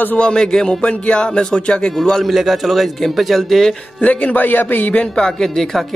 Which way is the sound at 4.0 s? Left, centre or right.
Left.